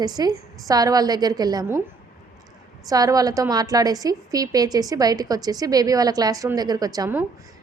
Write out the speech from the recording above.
Sir వాళ్ళ దగ్గరికి వెళ్ళాము. సార్ వాళ్ళతో మాట్లాడేసి ఫీ పే చేసి బయటికి వచ్చేసి బేబీ వాళ్ళ క్లాస్ రూమ్ దగ్గరికి వచ్చాము.